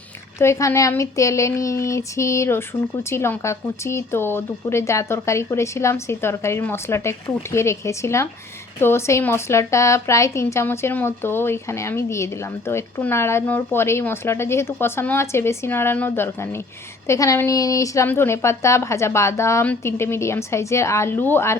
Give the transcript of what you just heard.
তো এখানে আমি তেলে নিয়ে নিয়েছি রসুন কুচি, লঙ্কা কুচি। তো দুপুরে যা তরকারি করেছিলাম সেই তরকারির মশলাটা একটু উঠিয়ে রেখেছিলাম। তো সেই মশলাটা প্রায় 3 চামচের মতো এখানে আমি দিয়ে দিলাম। তো একটু নাড়ানোর পরেই মশলাটা যেহেতু কষানো আছে, বেশি নাড়ানোর দরকার নেই। তো এখানে আমি নিয়ে নিয়েছিলাম ধনেপাতা, ভাজা বাদাম, 3টে মিডিয়াম সাইজের আলু আর